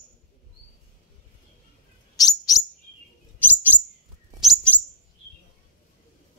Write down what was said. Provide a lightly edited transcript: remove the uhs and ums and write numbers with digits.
(no speech)